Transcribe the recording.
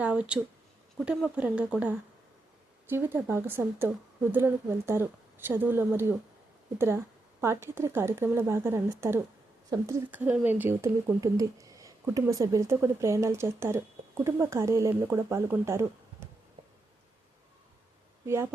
రావచ్చు. కుటుంబ పరంగా కూడా జీవిత భాగస్వామితో వృద్ధులకు వెళ్తారు. చదువులో మరియు ఇతర పాఠ్యేతర కార్యక్రమాలు బాగా రాణిస్తారు. సంతృప్తికరమైన జీవితం మీకు ఉంటుంది. కుటుంబ సభ్యులతో కొన్ని ప్రయాణాలు చేస్తారు. కుటుంబ కార్యాలయంలో కూడా పాల్గొంటారు. వ్యాపార.